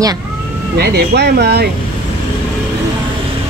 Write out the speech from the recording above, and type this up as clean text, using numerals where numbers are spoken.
Nha. Nhảy đẹp quá em ơi.